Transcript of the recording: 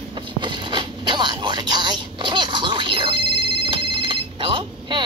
Come on, Mordecai. Give me a clue here. Hello?